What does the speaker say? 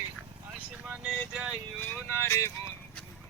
আসমানে যাইও না রে বন্ধু।